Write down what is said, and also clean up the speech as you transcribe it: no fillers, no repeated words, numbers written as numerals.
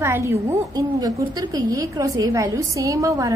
வேல்யூவும் இங்க கொடுத்துருக்க A cross A value சேமா.